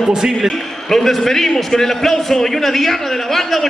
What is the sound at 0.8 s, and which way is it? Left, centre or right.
A man's voice, centre.